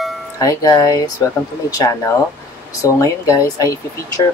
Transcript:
Hi guys! Welcome to my channel. So ngayon guys ay i-feature